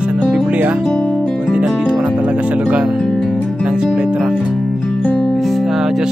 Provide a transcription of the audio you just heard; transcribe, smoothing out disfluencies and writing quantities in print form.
Ng Biblia, kundi nandito ka na talaga sa lugar ng Split Rock. It's just